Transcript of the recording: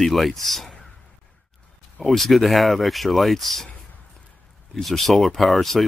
Lights. Always good to have extra lights. These are solar powered, so you